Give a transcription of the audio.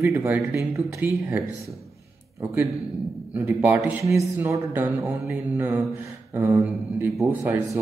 Be divided into three heads. Okay, the partition is not done only in the both sides.